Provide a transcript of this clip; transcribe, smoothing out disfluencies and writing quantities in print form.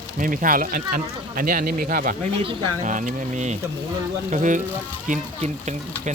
ไม่มีข้าวแล้วอันนี้มีข้าวป่ะ ไม่มีทุกอย่างเลย อันนี้ไม่มี แต่หมูล้วนๆ ก็คือกินเป็น